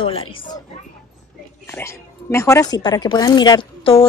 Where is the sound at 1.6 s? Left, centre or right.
Centre.